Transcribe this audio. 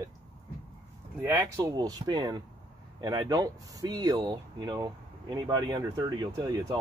The axle will spin, and I don't feel, you know, anybody under 30 will tell you it's all